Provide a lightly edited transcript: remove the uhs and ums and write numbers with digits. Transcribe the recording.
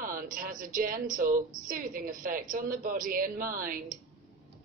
Has a gentle, soothing effect on the body and mind.